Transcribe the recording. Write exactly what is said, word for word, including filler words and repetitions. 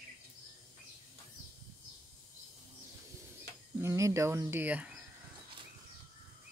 Ini daun dia.